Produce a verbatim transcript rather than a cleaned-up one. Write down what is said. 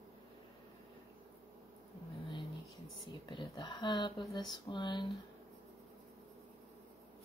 And then you can see a bit of the hub of this one.